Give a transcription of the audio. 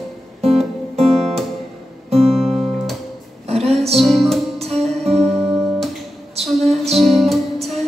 말하지 못해, 전하지 못해.